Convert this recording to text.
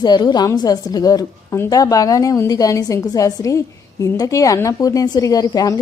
రామశాస్త్రులు గారు. అంతా బాగానే ఉంది కానీ శంకుశాస్త్రి, ఇంతకీ అన్నపూర్ణేశ్వరి గారి ఫ్యామిలీ